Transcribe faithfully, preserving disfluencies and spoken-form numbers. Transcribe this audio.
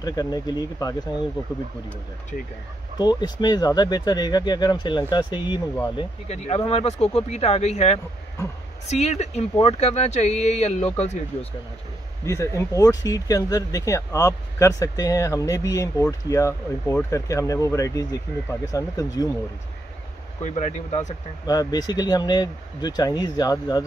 करने के लिए कि पाकिस्तान की कोकोपीट पूरी हो जाए। ठीक है। तो इसमें ज़्यादा बेहतर रहेगा कि अगर हम श्रीलंका से ही मंगवा लें। ठीक है जी। अब हमारे पास कोकोपीट आ गई है। सीड इंपोर्ट करना चाहिए या local seed use करना चाहिए? जी sir, import seed के अंदर देखें आप कर सकते हैं, हमने भी ये इंपोर्ट किया और इंपोर्ट करके हमने वो वैरायटीज़ देखी जो पाकिस्तान में कंज्यूम हो रही थी। कोई वैरायटी बता सकते हैं? बेसिकली हमने जो चाइनीज़ ज़्यादा।